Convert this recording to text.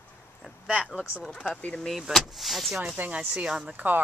That looks a little puffy to me, but that's the only thing I see on the car.